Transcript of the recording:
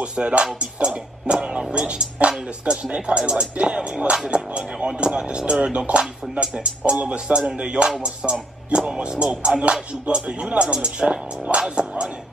Said I will be thugging. Now that I'm rich, ain't a discussion. They probably like, damn, we must have been bugging. On do not disturb, don't call me for nothing. All of a sudden, they all want some. You don't want smoke, I know that you bluffing. You not on the track, why is you running?